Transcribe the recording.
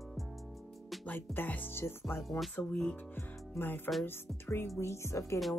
Like, that's just like once a week. My first 3 weeks of getting